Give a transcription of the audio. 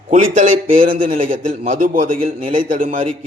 குளித்தலை பேருந்து நிலையத்தில் மது போதையில் நிலை தடுமாறி.